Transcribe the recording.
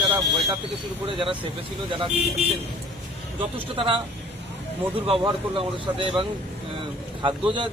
যারা ওয়েটার থেকে শুরু করে যারা শেফে ছিল, যারা ক্যাপ্টেন, যথেষ্ট তারা মধুর ব্যবহার করলো আমাদের সাথে এবং খাদ্য যা।